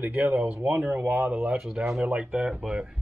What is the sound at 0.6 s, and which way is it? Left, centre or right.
Speech, right.